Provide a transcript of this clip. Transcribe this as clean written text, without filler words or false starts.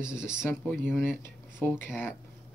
This is a simple unit, full cap.